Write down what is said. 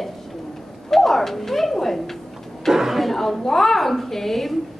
Poor penguins! When along came